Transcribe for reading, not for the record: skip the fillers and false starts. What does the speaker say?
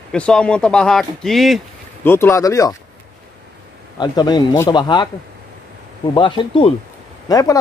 O pessoal monta barraca aqui, do outro lado ali, ó. Ali também monta barraca. Por baixo de tudo. Na época.